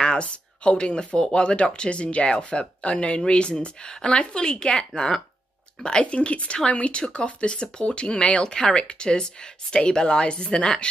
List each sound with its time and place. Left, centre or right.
0.0 s speech: left